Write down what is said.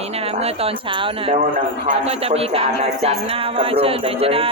นะคะเมื่อตอนเช้านะ ก็จะมีการตัดสินนะคะว่าเชือกไหนจะได้